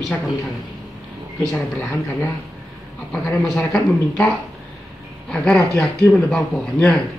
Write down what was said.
Bisa kami tangani. Mungkin secara perlahan karena apa? Karena masyarakat meminta agar hati-hati menebang pohonnya.